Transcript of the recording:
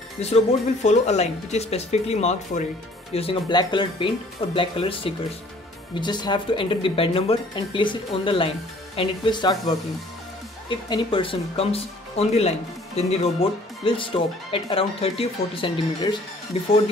This robot will follow a line which is specifically marked for it using a black colored paint or black colored stickers. We just have to enter the bed number and place it on the line and it will start working. If any person comes on the line, then the robot will stop at around 30 or 40 centimeters before the